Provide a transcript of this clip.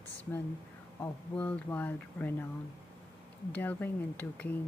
Statesman of worldwide renown, delving into King